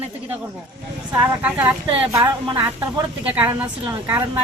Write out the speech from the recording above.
তো কিটা করবো স্যার? কালকে রাত্রে 12 মানে 8টার পরের থেকে কারেন্ট আসছিল না, কারেন্ট না।